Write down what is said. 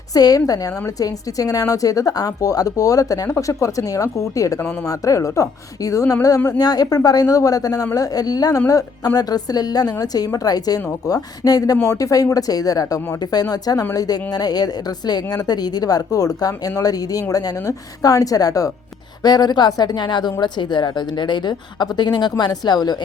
Same തന്നെയാണ്. നമ്മൾ chain stitch എങ്ങനെയാണോ ചെയ്തത് അതുപോലെ തന്നെയാണ്. പക്ഷേ കുറച്ച് നീളം കൂട്ടിയെടുക്കണമെന്ന് മാത്രമേ ഉള്ളൂ കേട്ടോ. ഇത് നമ്മൾ ഞാൻ എപ്പോഴും പറയുന്നത് പോലെ തന്നെ നമ്മുടെ ഡ്രസ്സിലെല്ലാം നിങ്ങൾ ചെയ്യുമ്പോൾ ട്രൈ ചെയ്ത് നോക്കുക. ഞാൻ ഇതിന്റെ മോട്ടിഫൈയും കൂടെ ചെയ്തു തരാം കേട്ടോ. മോട്ടിഫൈ എന്ന് വെച്ചാൽ നമ്മൾ ഇതെങ്ങനെ ഡ്രസ്സിൽ എങ്ങനത്തെ രീതിയിൽ വർക്ക് കൊടുക്കാം എന്നുള്ള രീതിയും കൂടെ ഞാനൊന്ന് കാണിച്ചു തരാം കേട്ടോ. വേറൊരു ക്ലാസ്സായിട്ട് ഞാൻ അതും കൂടെ ചെയ്തു തരാം കേട്ടോ ഇതിന്റെ ഇടയിൽ. അപ്പോഴത്തേക്ക് നിങ്ങൾക്ക് മനസ്സിലാവുമല്ലോ.